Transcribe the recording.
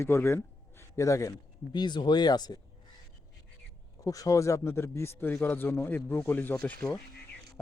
করবেন। এ দেখেন বীজ হয়ে আছে। খুব সহজে আপনাদের বীজ তৈরি করার জন্য এই ব্রোকলি যথেষ্ট।